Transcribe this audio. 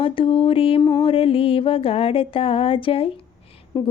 મધુરી મોરલી વગાડતા જાય.